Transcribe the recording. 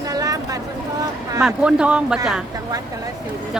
นารามบ้านโพนทองค่ะ บ้านโพนทองบ่จ้ะ จังหวัดกาฬสินธุ์